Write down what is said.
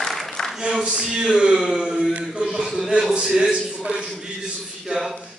Il y a aussi comme partenaire OCS, il ne faut pas que j'oublie les Sofica.